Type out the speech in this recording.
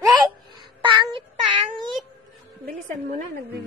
Hey! Pangit, pangit! Bilisan mo na,